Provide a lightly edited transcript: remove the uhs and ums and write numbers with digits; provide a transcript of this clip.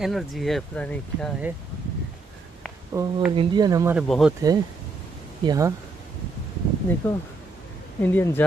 Energy है, पता नहीं क्या है। और इंडियन हमारे बहुत है यहाँ, देखो इंडियन।